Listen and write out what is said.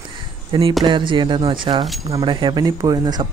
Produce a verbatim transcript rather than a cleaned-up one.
ഇനി ഈ പ്ലെയർ ചെയ്യേണ്ടതെന്ന് വെച്ചാൽ നമ്മുടെ ഹെവനിൽ പോയിന്ന്.